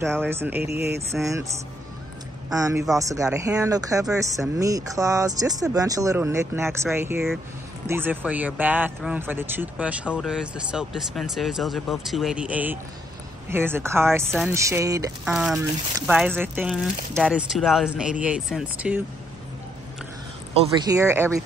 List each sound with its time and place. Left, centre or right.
0.3 s speech: centre
0.7 s speech: right
2.5 s speech: centre
20.7 s speech: centre